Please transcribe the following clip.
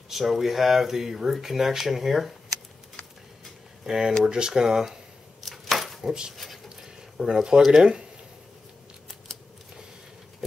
So we have the root connection here, and we're just gonna, whoops, we're gonna plug it in. And